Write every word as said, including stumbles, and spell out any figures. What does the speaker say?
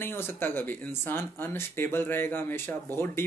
नहीं हो सकता कभी। इंसान अनस्टेबल रहेगा हमेशा, बहुत डीप।